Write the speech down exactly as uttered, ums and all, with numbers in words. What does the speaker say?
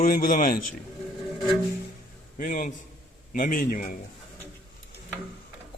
Він буде менший. Він вон на мінімуму.